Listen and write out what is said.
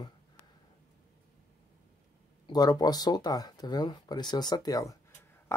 Agora eu posso soltar, tá vendo? Apareceu essa tela.